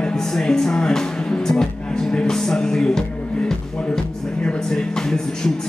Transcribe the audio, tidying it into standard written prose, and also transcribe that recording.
At the same time, till I imagined they were suddenly aware of it and wondered who's the heretic and is the true.